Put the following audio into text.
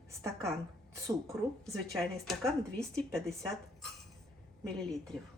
Стакан цукру, звичайний стакан 250 мл.